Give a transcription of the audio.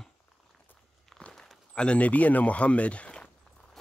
Ala Nabiyyina Muhammad.